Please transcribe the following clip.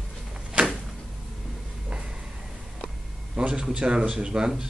Vamos a escuchar a los Svans.